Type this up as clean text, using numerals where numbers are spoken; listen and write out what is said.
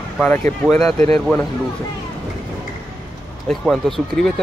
para que pueda tener buenas luces. Es cuanto, suscríbete.